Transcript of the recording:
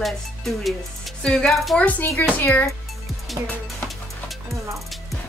Let's do this. So we've got 4 sneakers here. I don't know.